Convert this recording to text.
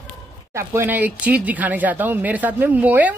आपको है ना एक चीज दिखाना चाहता हूँ, मेरे साथ में मोए।